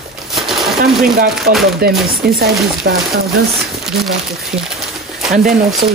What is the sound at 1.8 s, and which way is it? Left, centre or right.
Speech, right.